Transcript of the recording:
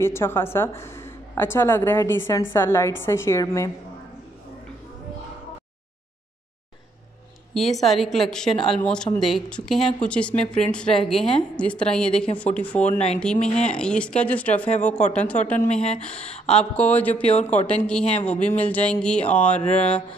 अच्छा खासा अच्छा लग रहा है, डिसेंट सा लाइट सा शेड में। ये सारी कलेक्शन ऑलमोस्ट हम देख चुके हैं। कुछ इसमें प्रिंट्स रह गए हैं, जिस तरह ये देखें 4490 में है। इसका जो स्टफ़ है वो कॉटन सॉटन में है। आपको जो प्योर कॉटन की हैं वो भी मिल जाएंगी और।